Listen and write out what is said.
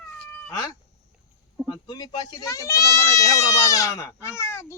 हा, आणि तुम्ही 500 द्यायचे आणि पुन्हा म्हणायचं एवढा बाजार आणा.